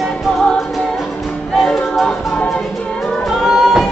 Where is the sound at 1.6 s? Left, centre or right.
Centre.